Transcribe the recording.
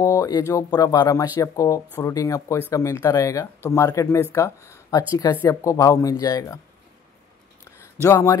ये जो पूरा बारहमासी आपको फ्रूटिंग आपको इसका मिलता रहेगा, तो मार्केट में इसका अच्छी खासी आपको भाव मिल जाएगा। जो हमारी।